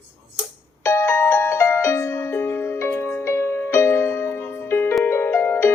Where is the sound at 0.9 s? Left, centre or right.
Left.